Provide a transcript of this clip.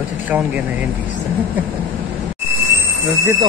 Leute klauen gerne Handys. Das wird auch.